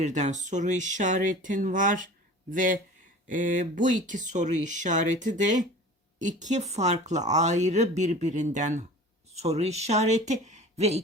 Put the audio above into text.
Birden soru işaretin var ve bu iki soru işareti de iki farklı ayrı birbirinden soru işareti ve.